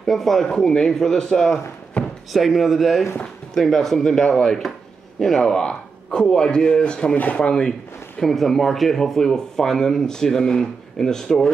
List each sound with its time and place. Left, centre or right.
0.0 s speech: centre
2.3 s speech: centre
8.2 s speech: centre